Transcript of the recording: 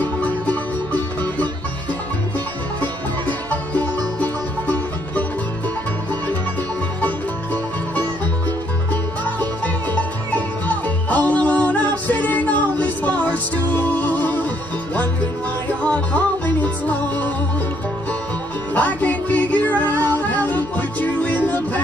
All alone I'm sitting on this bar stool, wondering why your heart called and it's long. I can't figure out how to put you in the